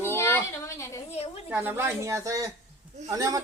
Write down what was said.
เฮียนี่เดี๋ยวมันเป็นอย่างเดียว ย่านน้ำลายเฮียใส่เอาเนี่ยมา